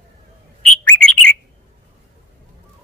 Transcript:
(no speech)